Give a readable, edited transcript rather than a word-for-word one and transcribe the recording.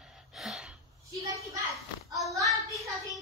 She got back. A lot of things have changed.